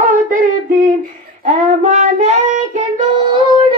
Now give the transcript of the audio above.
দিন এমন এক নূর।